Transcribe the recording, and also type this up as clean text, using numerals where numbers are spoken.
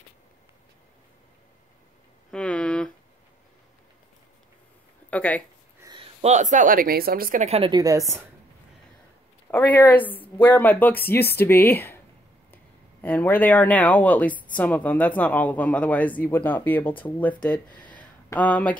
Okay. Well, it's not letting me, so I'm just going to kind of do this. Over here is where my books used to be and where they are now. Well, at least some of them. That's not all of them. Otherwise, you would not be able to lift it. I